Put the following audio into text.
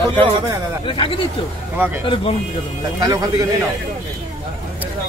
কাকে দিচ্ছ? তোমাকে। তাহলে ওখান থেকে নিয়ে নাও।